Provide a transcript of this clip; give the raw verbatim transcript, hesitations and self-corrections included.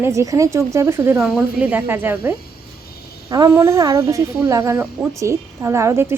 যেখানে চোখ যাবে শুধু রঙ্গন ফুলই দেখা যাবে। আমার মনে হয় আরও বেশি ফুল লাগানো উচিত, তাহলে আরও দেখতে।